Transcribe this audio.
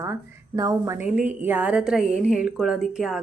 ನಾವು ಮನೇಲಿ ಯಾರ ಹತ್ರ ಏನು ಹೇಳ್ಕೊಳ್ಳೋದಕ್ಕೆ.